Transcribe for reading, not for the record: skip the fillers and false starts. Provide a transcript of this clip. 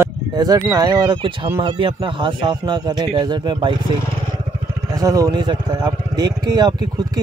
Desert में आए और कुछ हम अभी अपना हाथ साफ ना करें डेजर्ट में बाइक से, ऐसा तो हो नहीं सकता है। आप देख के ही आपकी खुद की।